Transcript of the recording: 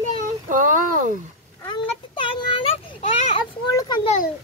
അങ്ങനത്തെ തേങ്ങയാണ് ഫുള്ള് കണ്ടത്.